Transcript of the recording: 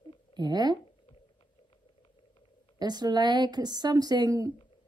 Yeah, it's like something.